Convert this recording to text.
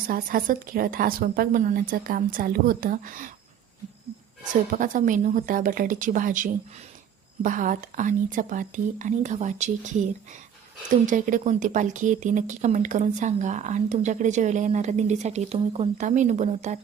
असाच हसत खेळत हा स्वयंपाक बनवण्याचं काम चालू होतं. स्वयंपाकाचा मेनू होता बटाट्याची भाजी, भात आणि चपाती आणि गव्हाची खीर. तुमच्या इकडे कोणती पालखी येते नक्की कमेंट करून सांगा आणि तुमच्याकडे जेवायला येणाऱ्या दिंडीसाठी तुम्ही कोणता मेनू बनवतात.